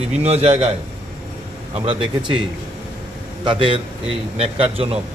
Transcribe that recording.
বিভিন্ন জায়গায় আমরা দেখেছি তাদের এই ন্যাক্কারজনক।